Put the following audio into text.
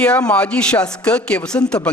ಮಾಜಿ ಶಾಸಕ ಕೆ ವಸಂತ.